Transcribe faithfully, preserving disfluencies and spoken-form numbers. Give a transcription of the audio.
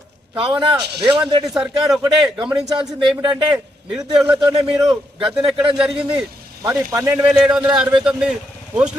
కావున రేవంత్ రెడ్డి సర్కార్ ఒకటే గమనించాల్సింది ఏమిటంటే, నిరుద్యోగులతోనే మీరు గద్దెనెక్కడం జరిగింది. మరి పన్నెండు వేల ఏడు వందల అరవై తొమ్మిది పోస్టులు.